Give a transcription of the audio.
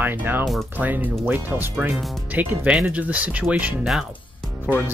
Now or planning to wait till spring, take advantage of the situation now. For